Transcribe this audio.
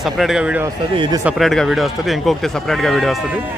సపరేట్గా వీడియో వస్తుంది, ఇది సపరేట్గా వీడియో వస్తుంది, ఇంకొకటి సపరేట్గా వీడియో వస్తుంది.